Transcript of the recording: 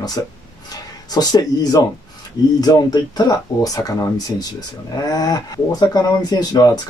ます。そして E ゾーン。E ゾーンといったら大坂なおみ選手ですよね。大坂なおみ選手の扱